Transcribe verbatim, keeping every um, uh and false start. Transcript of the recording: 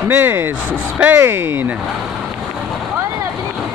Miss Spain.